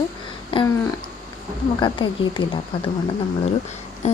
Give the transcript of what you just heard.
നമുക്കത് തികയത്തില്ല. അപ്പോൾ അതുകൊണ്ട് നമ്മളൊരു.